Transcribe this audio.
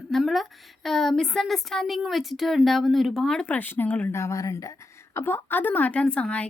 നമ്മൾ മിസ്അണ്ടർസ്റ്റാൻഡിങ് വെച്ചിട്ട് ഉണ്ടാവുന്ന ഒരുപാട് പ്രശ്നങ്ങൾ ഉണ്ടാവാറുണ്ട്. അപ്പോൾ അത് മാറ്റാൻ സഹായിക്കും.